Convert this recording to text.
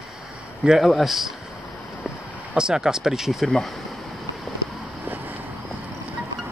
GLS. Asi nějaká spediční firma.